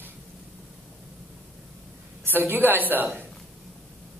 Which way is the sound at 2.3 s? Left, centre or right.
Right.